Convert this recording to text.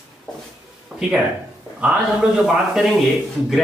ठीक है, आज हम लोग जो बात करेंगे।